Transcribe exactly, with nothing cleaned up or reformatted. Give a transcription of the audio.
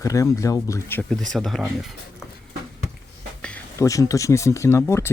Крем для обличчя п'ятдесят грамів. Точно точнісінький набор.